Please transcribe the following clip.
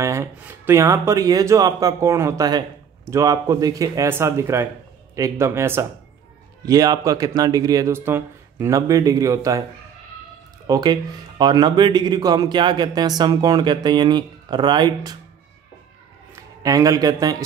है। तो यहाँ पर ये जो आपका कोण होता है, जो आपको देखिए ऐसा दिख रहा है, एकदम ऐसा, ये आपका कितना डिग्री है दोस्तों, 90 डिग्री होता है। ओके, और 90 डिग्री को हम क्या कहते हैं, समकोण कहते हैं, यानी राइट एंगल कहते हैं।